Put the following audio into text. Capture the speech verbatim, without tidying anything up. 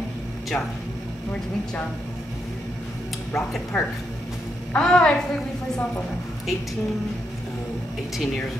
John. Where'd you meet John? Rocket Park. Oh, I play, we play softball there. eighteen, oh, eighteen years.